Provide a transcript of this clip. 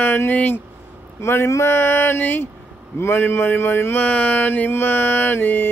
Money, money, money, money, money, money, money.